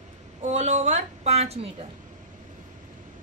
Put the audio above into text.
All over 5 metre.